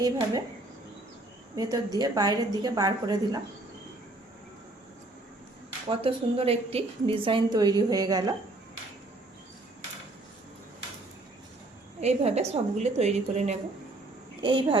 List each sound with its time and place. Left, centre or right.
1.5 s a woman's voice: centre
5.9 s a woman's voice: right
11.9 s a woman's voice: right